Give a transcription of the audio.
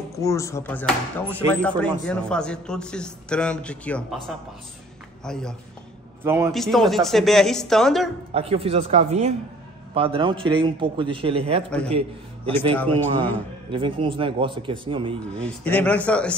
Curso, rapaziada. Então você vai estar aprendendo a fazer todos esses trâmites aqui, ó. Passo a passo. Aí, ó. Então, aqui pistãozinho de CBR Standard. Aqui eu fiz as cavinhas, padrão, tirei um pouco e deixei ele reto, porque ele vem com uns negócios aqui assim, ó, meio estranho. E lembrando que